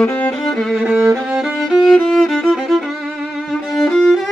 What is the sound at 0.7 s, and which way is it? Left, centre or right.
Music, centre.